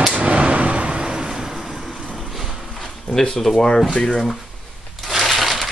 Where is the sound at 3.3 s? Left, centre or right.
Centre.